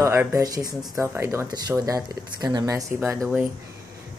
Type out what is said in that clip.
Our bed sheets and stuff. I don't want to show that. It's kind of messy, by the way.